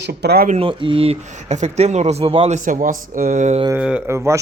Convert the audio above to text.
Щоб правильно і ефективно розвивалися у вас ваші.